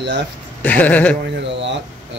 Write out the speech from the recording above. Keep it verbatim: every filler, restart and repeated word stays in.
Left. I'm enjoying it a lot.